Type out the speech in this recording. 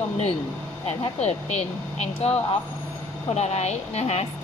ม 1 แต่ถ้าเกิดเป็น angle of polarize นะคะ